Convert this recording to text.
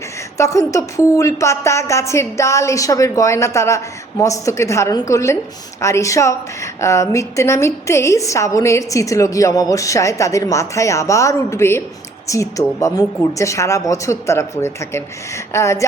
তখন তো ফুল, পাতা, গাছের ডাল এসবের গয়না তারা মস্তকে ধারণ করলেন। আর এসব মিটতে না মিটতেই শ্রাবণের চিতলগি অমাবস্যায় তাদের মাথায় আবার উঠবে চিত বা মুকুট, যা সারা বছর তারা পরে থাকেন।